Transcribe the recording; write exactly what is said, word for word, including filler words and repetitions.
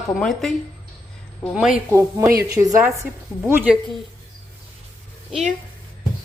Помитий, в мийку миючий засіб, будь-який. І